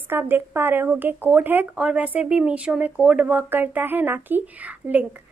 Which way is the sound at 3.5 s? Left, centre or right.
Right.